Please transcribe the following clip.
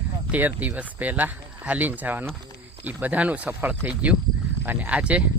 13 દિવસ પહેલાં હાલીને જવાનું, એ બધાનું સફળ થઈ ગયું. અને આજે